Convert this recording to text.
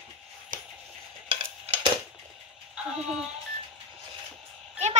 Cái.